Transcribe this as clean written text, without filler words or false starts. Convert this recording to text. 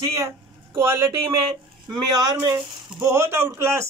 है, क्वालिटी में, मेयार में बहुत आउट क्लास।